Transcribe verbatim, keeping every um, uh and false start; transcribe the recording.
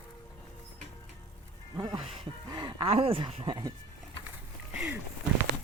Aku.